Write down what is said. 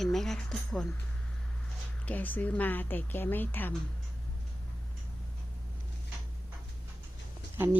ห็นไหมคะทุกคน แกซื้อมาแต่แกไม่ทำ อันนี้